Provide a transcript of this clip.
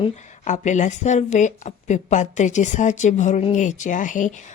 आपल्याला सर्व आप्पे पात्रेचे साचे भरून घ्यायचे आहे.